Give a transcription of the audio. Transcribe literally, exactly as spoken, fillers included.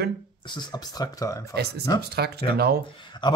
Es ist abstrakter einfach. Es ist ne? Ja. abstrakt, genau. Aber